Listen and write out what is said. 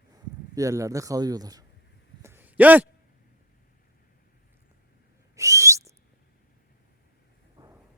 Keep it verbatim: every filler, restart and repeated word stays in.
Bir yerlerde kalıyorlar. Gel.